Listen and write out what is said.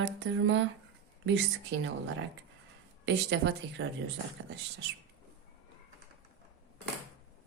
Arttırma, bir sık iğne olarak 5 defa tekrarlıyoruz arkadaşlar.